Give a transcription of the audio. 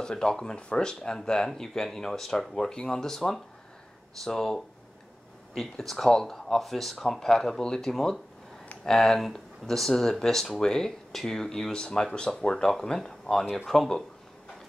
A document first, and then you can start working on this one. So it's called Office Compatibility Mode, and this is the best way to use Microsoft Word document on your Chromebook.